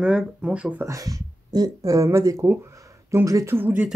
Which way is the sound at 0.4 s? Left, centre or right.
Right.